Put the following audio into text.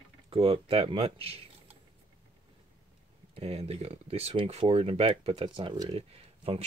Go up that much, and they swing forward and back, but that's not really functional.